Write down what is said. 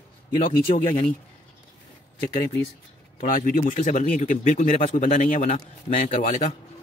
ये लॉक नीचे हो गया, यानी चेक करें प्लीज़। थोड़ा आज वीडियो मुश्किल से बन रही है क्योंकि बिल्कुल मेरे पास कोई बंदा नहीं है, वरना मैं करवा लेता।